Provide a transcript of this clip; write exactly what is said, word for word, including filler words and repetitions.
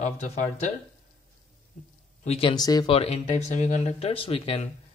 Of the further, we can say for n-type semiconductors, we can